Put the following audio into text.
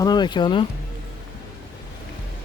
Ana mekanı.